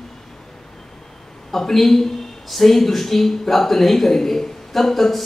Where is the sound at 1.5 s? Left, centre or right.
Centre.